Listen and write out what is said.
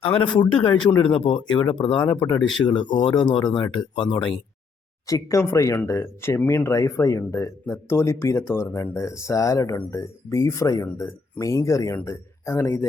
അങ്ങനെ ഫുഡ് കഴിച്ചുകൊണ്ടിരുന്നപ്പോൾ ഇവരുടെ പ്രധാനപ്പെട്ട ഡിഷുകൾ ഓരോന്നോരോന്നായിട്ട് വന്നു തുടങ്ങി. ചിക്കൻ ഫ്രൈ ഉണ്ട്, ചെമ്മീൻ ഡ്രൈ ഫ്രൈ ഉണ്ട്, നെത്തോലി പീരത്തോരനുണ്ട്, സാലഡുണ്ട്, ബീഫ് ഫ്രൈ ഉണ്ട്, മീൻ കറിയുണ്ട്. അങ്ങനെ ഇത്.